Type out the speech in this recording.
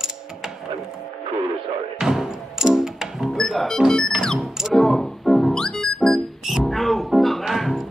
I'm truly sorry. Who's that? What do you want? No, not that.